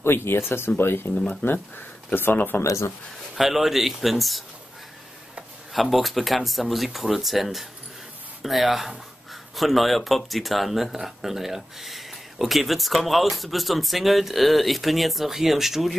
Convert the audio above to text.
Ui, jetzt hast du ein Bäuerchen gemacht, ne? Das war noch vom Essen. Hi Leute, ich bin's. Hamburgs bekanntester Musikproduzent. Naja, und neuer Pop-Titan, ne? Ach, naja. Okay, Witz, komm raus, du bist umzingelt. Ich bin jetzt noch hier im Studio.